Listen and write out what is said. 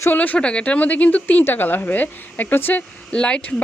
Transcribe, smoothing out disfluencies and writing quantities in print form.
1600 টাকা। এটার মধ্যে কিন্তু তিনটা কালার হবে, একটা হচ্ছে লাইট।